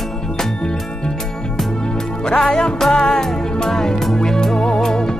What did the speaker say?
But I am by my window.